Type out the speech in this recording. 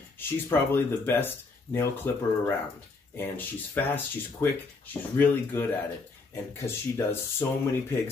She's probably the best nail clipper around. And she's fast, she's quick, she's really good at it. And because she does so many pigs.